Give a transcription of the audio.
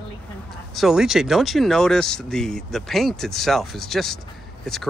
So Alice, don't you notice the paint itself is just, it's